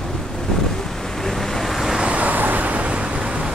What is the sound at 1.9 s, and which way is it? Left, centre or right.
Vehicle, right.